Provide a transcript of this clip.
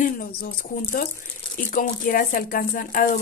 Los dos juntos y como quiera se alcanzan a doblar.